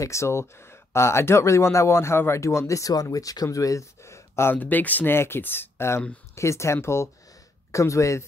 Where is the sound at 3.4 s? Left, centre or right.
Left.